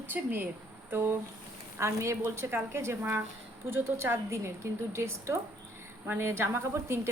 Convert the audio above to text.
হচ্ছে মেয়ের। তো আর মেয়ে বলছে কালকে যে মা পুজো তো 4 দিনের, কিন্তু ড্রেস তো মানে জামা কাপড় 3টে।